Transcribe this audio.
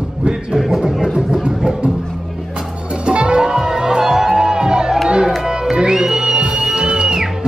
Yeah.